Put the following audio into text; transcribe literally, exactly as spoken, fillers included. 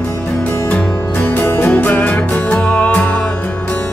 Hold back the water.